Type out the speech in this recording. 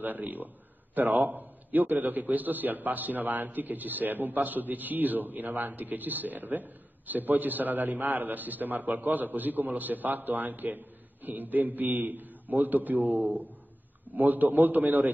D'arrivo. Però io credo che questo sia il passo in avanti che ci serve, un passo deciso in avanti che ci serve. Se poi ci sarà da limare, da sistemare qualcosa, così come lo si è fatto anche in tempi molto meno recenti.